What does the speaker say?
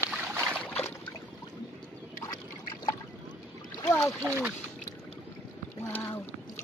Wow, fish. Wow.